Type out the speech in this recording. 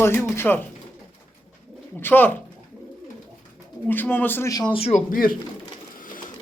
Uçar. Uçar. Uçmamasının şansı yok. Bir.